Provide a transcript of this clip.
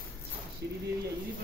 Shri देवी आई दी।